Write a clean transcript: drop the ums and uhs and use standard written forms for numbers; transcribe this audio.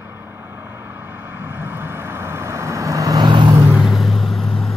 (no speech)